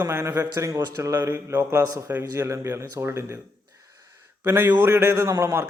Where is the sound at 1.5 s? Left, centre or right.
Right.